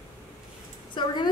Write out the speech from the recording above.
So we're going to